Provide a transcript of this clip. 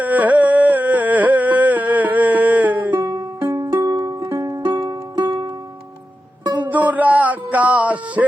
দূরাকাশে।